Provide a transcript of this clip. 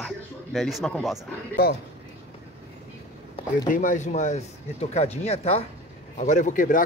Belíssima combosa. Ó, eu dei mais umas retocadinhas, tá? Agora eu vou quebrar.